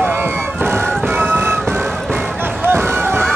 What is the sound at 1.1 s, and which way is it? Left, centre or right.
Music, right.